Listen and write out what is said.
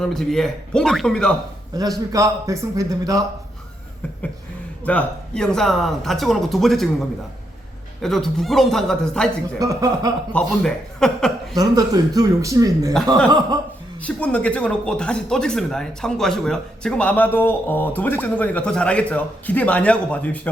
TV의 봉 대표입니다. 안녕하십니까, 백성페인트입니다. 자, 이 영상 다 찍어놓고 두 번째 찍는 겁니다. 저 부끄러움 탄 것 같아서 다시 찍재요. 바쁜데. 나름 다 또 유튜브 욕심이 있네요. 10분 넘게 찍어놓고 다시 또 찍습니다. 참고하시고요. 지금 아마도 두 번째 찍는 거니까 더 잘하겠죠. 기대 많이 하고 봐주십시오.